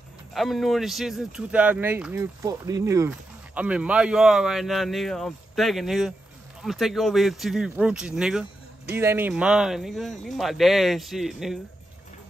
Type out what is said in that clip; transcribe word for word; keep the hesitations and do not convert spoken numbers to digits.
I've been doing this shit since two thousand eight, nigga. Fuck these niggas. I'm in my yard right now, nigga. I'm thinking, nigga. I'm gonna take you over here to these roaches, nigga. These ain't even mine, nigga. These my dad's shit, nigga.